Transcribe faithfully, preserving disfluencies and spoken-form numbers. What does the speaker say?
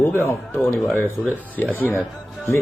မိုးပြောင်တော်နေပါတယ်ဆိုတဲ့ဆရာရှိနေ။